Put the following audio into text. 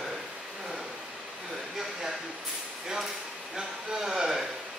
Good, good. Yep, Captain. Yep, yep, good.